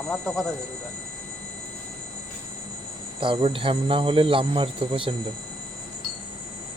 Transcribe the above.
আমরা তো কথা। তারপর ঢ্যামনা হলে লাম মারতো প্রচণ্ড।